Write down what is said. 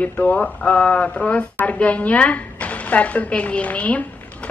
Gitu. Terus harganya satu kayak gini.